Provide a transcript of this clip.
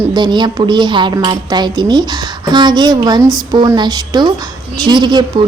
ಧನಿಯಾ ಪುಡಿ ಆ್ಯಡ್ ಮಾಡ್ತಾ ಇದ್ದೀನಿ. ಹಾಗೆ 1 ಸ್ಪೂನಷ್ಟು ಜೀರಿಗೆ ಪುಡಿ.